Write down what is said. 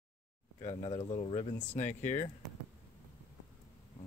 Got another little ribbon snake here.